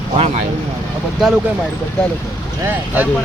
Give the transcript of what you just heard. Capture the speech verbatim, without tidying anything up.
કોણ માર્યું? આ બધા લોકોએ માર્યું, બધા લોકો. હજુ.